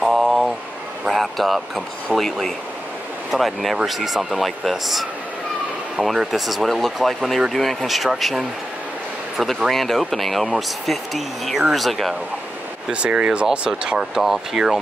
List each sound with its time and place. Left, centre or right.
0.0 s vehicle: centre
1.1 s a sound: centre
2.1 s speech: centre
6.1 s speech: centre
12.9 s speech: right
13.9 s speech: centre